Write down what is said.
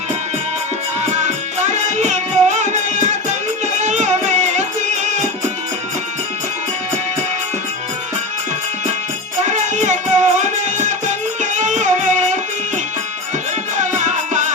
తరలి కోనల సంఖ్యలు వేసి, తరలి కోనల సంఖ్యలు వేసి.